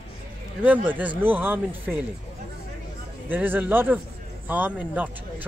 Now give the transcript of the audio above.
Remember, there's no harm in failing. There is a lot of harm in not trying.